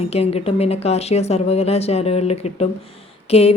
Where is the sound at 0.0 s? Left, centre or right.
Left.